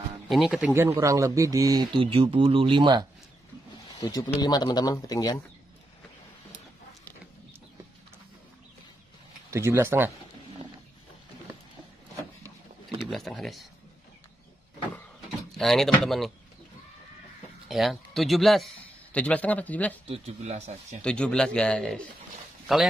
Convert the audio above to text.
Ini ketinggian kurang lebih di 75. 75 teman-teman ketinggian. 17,5. 17,5 guys. Nah, ini teman-teman nih. Ya, 17. 17,5 apa 17? 17 aja. 17 guys. Kalau